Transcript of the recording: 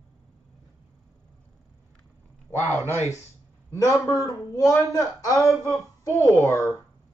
Wow, nice. Numbered 1 of 4.